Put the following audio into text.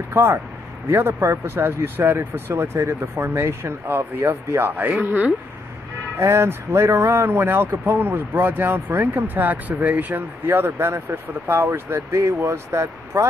Car. The other purpose, as you said, it facilitated the formation of the FBI. And later on, when Al Capone was brought down for income tax evasion, the other benefit for the powers that be was that